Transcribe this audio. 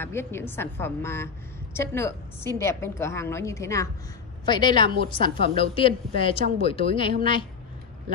Biết những sản phẩm mà chất lượng xinh đẹp bên cửa hàng nó như thế nào. Vậy đây là một sản phẩm đầu tiên về trong buổi tối ngày hôm nay.